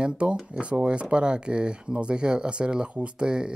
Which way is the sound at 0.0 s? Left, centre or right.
Right.